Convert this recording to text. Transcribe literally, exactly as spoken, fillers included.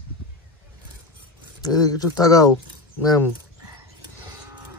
এদিকে একটু তাকাও ম্যাম।